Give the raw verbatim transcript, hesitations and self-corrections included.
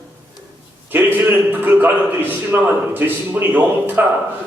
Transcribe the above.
제일 처음에는 그 가족들이 실망한 거예요. 저 신부님 용타.